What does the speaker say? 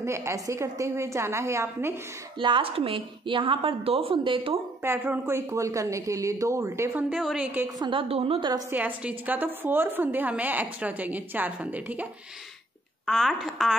ऐसे करते हुए जाना है आपने। लास्ट में यहाँ पर 2 फंदे तो पैटर्न को इक्वल करने के लिए 2 उल्टे फंदे और एक एक फंदा दोनों तरफ से स्टिच का, तो 4 फंदे हमें एक्स्ट्रा चाहिए, 4 फंदे, ठीक है। 8 8।